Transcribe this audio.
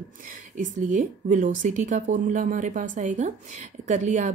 इसलिए वेलोसिटी का फॉर्मूला हमारे पास आएगा, करली।